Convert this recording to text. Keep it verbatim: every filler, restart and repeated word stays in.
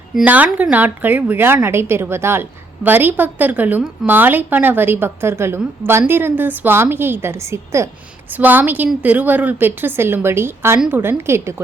நான்கு நாட்கள் விழா நடைபெறுவதால் வரி பக்தர்களும் மாலை பண வரி பக்தர்களும் வந்திருந்து சுவாமியை தரிசித்து சுவாமியின் திருவருள் பெற்று செல்லும்படி அன்புடன் கேட்டுக்கொள்கிறோம்.